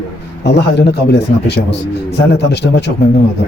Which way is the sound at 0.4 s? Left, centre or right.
Left.